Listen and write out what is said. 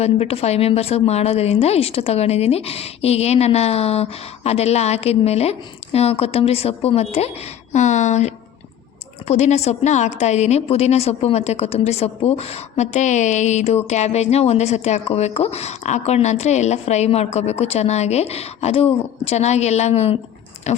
ಬಂದುಬಿಟ್ಟು 5 ಮೆಂಬರ್ಸಿಗೆ ಮಾಡೋದ್ರಿಂದ ಇಷ್ಟು ತಗೊಂಡಿದ್ದೀನಿ. ಈಗ ನಾನು ಅದೆಲ್ಲ ಹಾಕಿದ ಮೇಲೆ ಕೊತ್ತಂಬರಿ ಸೊಪ್ಪು ಮತ್ತು ಪುದೀನ ಸೊಪ್ಪನ್ನ ಹಾಕ್ತಾಯಿದ್ದೀನಿ. ಪುದೀನ ಸೊಪ್ಪು ಮತ್ತು ಕೊತ್ತಂಬರಿ ಸೊಪ್ಪು ಮತ್ತು ಇದು ಕ್ಯಾಬೇಜ್ನ ಒಂದೇ ಸತಿ ಹಾಕ್ಕೋಬೇಕು. ಹಾಕೊಂಡ ನಂತರ ಎಲ್ಲ ಫ್ರೈ ಮಾಡ್ಕೋಬೇಕು ಚೆನ್ನಾಗಿ. ಅದು ಚೆನ್ನಾಗಿ ಎಲ್ಲ.